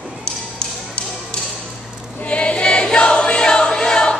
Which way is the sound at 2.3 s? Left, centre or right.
Left.